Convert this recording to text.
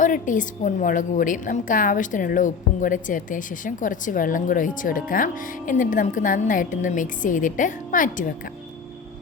1 teaspoon മുളക് പൊടിയും നമുക്ക് ആവശ്യത്തിനുള്ള ഉപ്പും കൂടെ ചേർത്തതിന് ശേഷം കുറച്ച് വെള്ളം കൂടെ ഒഴിച്ചു കൊടുക്കാം. എന്നിട്ട് നമുക്ക് നന്നായിട്ടൊന്ന് മിക്സ് ചെയ്തിട്ട് മാറ്റി വെക്കാം.